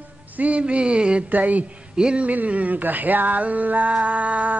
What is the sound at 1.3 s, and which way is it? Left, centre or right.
Female singing, right.